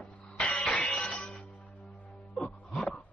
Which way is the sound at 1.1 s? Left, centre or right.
Centre.